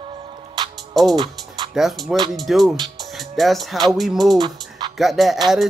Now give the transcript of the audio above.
Oh, that's what we do. That's how we move. Got that attitude.